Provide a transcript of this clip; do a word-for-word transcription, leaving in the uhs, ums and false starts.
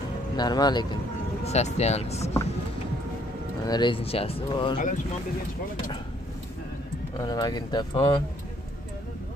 Normal lekin состояние. Mana rezinchasi bor. Mana magnitofon.